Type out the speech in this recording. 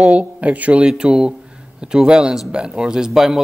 Hole actually to valence band, or this